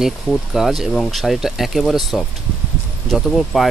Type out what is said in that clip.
নিখুঁত কাজ এবং শাড়িটা একেবারে সফট, যতবার পায়ে।